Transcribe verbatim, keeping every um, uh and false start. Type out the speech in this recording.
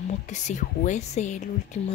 Como que si fuese el último.